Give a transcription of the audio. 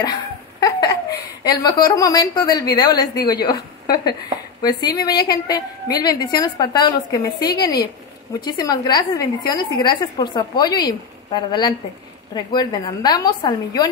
El mejor momento del video, les digo yo. Pues sí, mi bella gente, mil bendiciones para todos los que me siguen y muchísimas gracias, bendiciones y gracias por su apoyo y para adelante. Recuerden, andamos al millón.